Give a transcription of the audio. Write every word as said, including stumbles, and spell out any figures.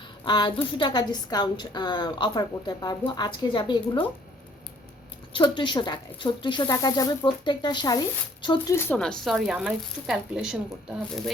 দুশো টাকা discount offer করতে পারবো। আজকে যাবে এগুলো ছত্রিশশো টাকায়, ছত্রিশশো টাকা যাবে প্রত্যেকটা শাড়ি। ছত্রিশশো না, সরি, আমার একটু ক্যালকুলেশন করতে হবে।